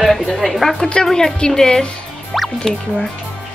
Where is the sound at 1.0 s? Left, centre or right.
Centre.